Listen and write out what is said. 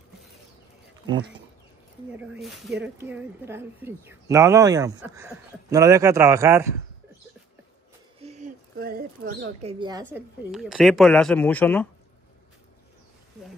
No. Yo no quiero entrar al frío. No, no, ya. No la deja trabajar. Pues por lo que me hace el frío. Sí, pues le hace mucho, ¿no?